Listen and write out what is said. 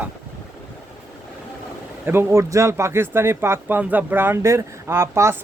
এবং অরিজিনাল পাকিস্তানি পাক পাঞ্জাব ব্র্যান্ডের 5।